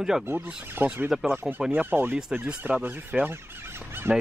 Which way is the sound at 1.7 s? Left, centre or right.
Right.